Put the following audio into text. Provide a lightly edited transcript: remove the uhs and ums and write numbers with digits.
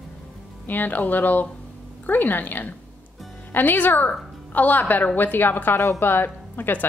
And a little green onion. And these are a lot better with the avocado, but like I said,